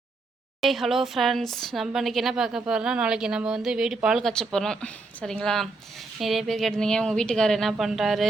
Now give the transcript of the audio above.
Hello friends, நம்ம இன்றைக்கி என்ன பார்க்க போகிறோம்னா, நாளைக்கு நம்ம வந்து வீடு பால் காய்ச்ச போகிறோம், சரிங்களா? நிறைய பேர் கேட்டிருந்தீங்க, உங்கள் வீட்டுக்காரர் என்ன பண்ணுறாரு?